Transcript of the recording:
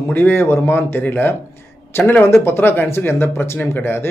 முடிவே வருமானு தெரியல. சென்னையில் வந்து 10 ரூபா காயின்ஸுக்கு எந்த பிரச்சனையும் கிடையாது.